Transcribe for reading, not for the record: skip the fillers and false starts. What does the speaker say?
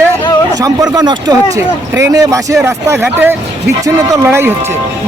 সম্পর্ক নষ্ট হচ্ছে, ট্রেনে, বাসে, রাস্তাঘাটে বিচ্ছিন্নতার লড়াই হচ্ছে।